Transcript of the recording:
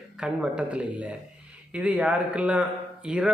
கண் வட்டத்தில் இல்லை. இது யாருக்கெல்லாம்?